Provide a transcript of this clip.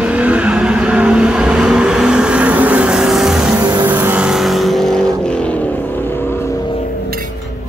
(no speech)